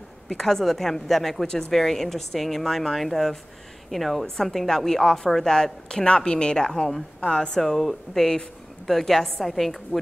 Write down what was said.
Because of the pandemic, which is very interesting in my mind of, you know, something that we offer that cannot be made at home. So the guests, I think, would